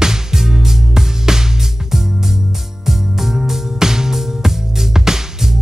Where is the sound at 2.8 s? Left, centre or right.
Centre.